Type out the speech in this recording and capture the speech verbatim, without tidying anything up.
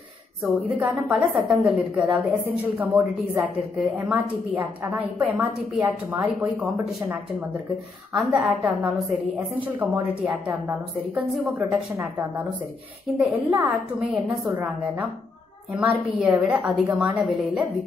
So இதுக்கான பல சட்டங்கள் இருக்கு. அதாவது essential commodities act இருக்கு, எம்ஆர்டிபி ஆக்ட். ஆனால் இப்போ எம்ஆர்டிபி ஆக்ட் மாறி போய் காம்படிஷன் ஆக்ட்னு வந்திருக்கு. அந்த ஆக்டா இருந்தாலும் சரி, எசென்ஷியல் கமாடிட்டி ஆக்டா இருந்தாலும் சரி, கன்சியூமர் ப்ரொடெக்ஷன் ஆக்டா இருந்தாலும் சரி, இந்த எல்லா ஆக்டுமே என்ன சொல்றாங்கன்னா எம்ஆர்பியை விட அதிகமான விலையில.